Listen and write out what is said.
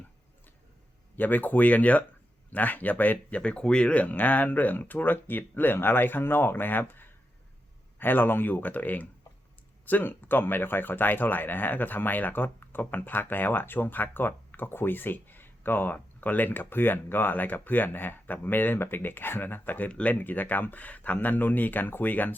อย่าไปคุยกันเยอะนะอย่าไปคุยเรื่องงานเรื่องธุรกิจเรื่องอะไรข้างนอกนะครับ ให้เราลองอยู่กับตัวเอง ซึ่งก็ไม่ได้ค่อยเข้าใจเท่าไหร่นะฮะก็ทำไมล่ะก็มันพักแล้วอะช่วงพักก็คุยสิก็เล่นกับเพื่อนก็อะไรกับเพื่อนนะฮะแต่ไม่ได้เล่นแบบเด็กๆนะแต่คือเล่นกิจกรรมทำนั่นนู่นนี่กันคุยกัน